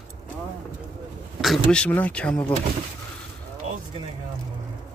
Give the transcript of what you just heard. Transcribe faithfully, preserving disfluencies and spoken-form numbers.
Qirq besh million kami bor. Ozgina kam bor.